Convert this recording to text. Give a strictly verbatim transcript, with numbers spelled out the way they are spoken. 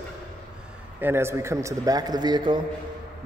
And as we come to the back of the vehicle,